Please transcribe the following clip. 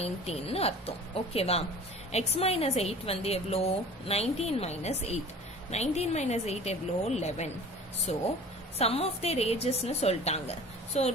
19 அர்த்தம். ஓகேவா? X minus 8 வந்து எவ்வளோ? 19 minus 8. 19 minus 8 எவ்வளோ? 11. So sum of their ஏஜஸ்னு சொல்லிட்டாங்க. ஸோ.